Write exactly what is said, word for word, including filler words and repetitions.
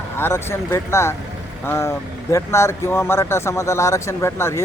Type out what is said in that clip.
आरक्षण भेटणार अ, भेटणार किंवा मराठा समाजाला आरक्षण भेटणार हे.